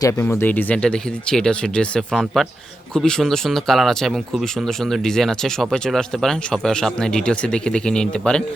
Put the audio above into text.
টাইপের মধ্যে এই ডিজাইনটা দেখিয়ে দিচ্ছি। এটা হচ্ছে ড্রেসের ফ্রন্ট পার্ট। খুবই সুন্দর সুন্দর কালার আছে এবং খুবই সুন্দর সুন্দর ডিজাইন আছে। শপে চলে আসতে পারেন, শপে আসে আপনার ডিটেলসে দেখে দেখে নিয়ে নিতে পারেন।